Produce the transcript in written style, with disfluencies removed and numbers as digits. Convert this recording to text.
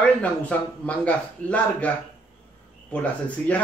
Cavernas usan mangas largas por la sencilla